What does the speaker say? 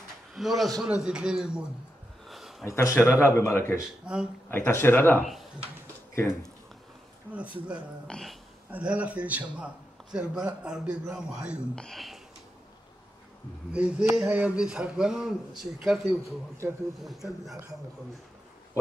לא רצו לתת לי ללמוד. הייתה שררה במרקש. אה? הייתה שררה. כן. לא רצו, אז הלכתי לשם, אצל רבי אברהם אוחיון. וזה היה רבי יצחק בנון, שהכרתי אותו, תלמיד חכם וכו'.